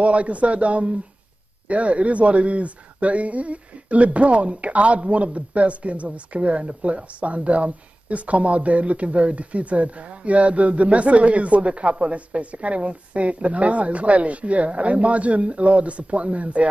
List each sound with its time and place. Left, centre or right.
0.0 s speech: right